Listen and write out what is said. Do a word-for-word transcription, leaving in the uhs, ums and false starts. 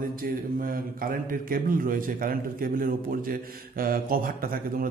যে কারেন্টের কেবল রয়েছে, কারেন্টের কেবলের ওপর যে কভারটা থাকে, তোমরা।